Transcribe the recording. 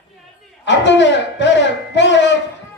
அடுத்தது பேரு.